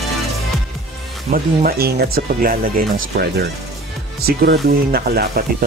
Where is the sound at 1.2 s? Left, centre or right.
Right.